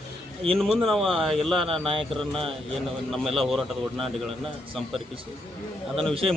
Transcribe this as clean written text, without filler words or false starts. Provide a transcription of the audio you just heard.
ಇನ್ನು ಮುಂದೆ ನಾವು ಎಲ್ಲ ನಾಯಕರನ್ನು, ಏನು ನಮ್ಮೆಲ್ಲ ಹೋರಾಟದ ಒಡನಾಡಿಗಳನ್ನು ಸಂಪರ್ಕಿಸಿ ಅದನ್ನು ವಿಷಯ.